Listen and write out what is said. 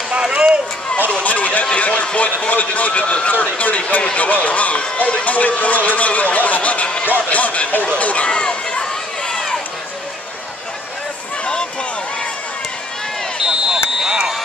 On to attempt the extra point for the Trojans is 32, Noah Giroux. Holding for Giroux is number 11, Jarvin Holder. That's what I'm talking about.